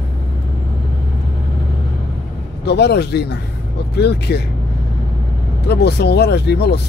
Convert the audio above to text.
Do Varaždina, otprilike. Trebao sam u Varaždin malo.